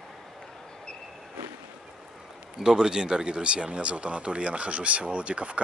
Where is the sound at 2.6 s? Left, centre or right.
Centre.